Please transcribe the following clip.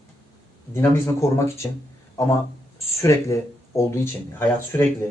Dinamizmi korumak için ama sürekli olduğu için, hayat sürekli.